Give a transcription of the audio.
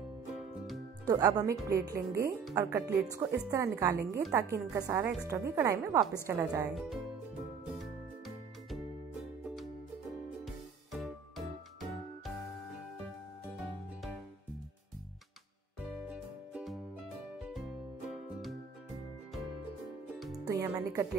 तो अब हम एक प्लेट लेंगे और कटलेट्स को इस तरह निकालेंगे ताकि इनका सारा एक्स्ट्रा घी कढ़ाई में वापस चला जाए। तो यहाँ मैंने कटलेट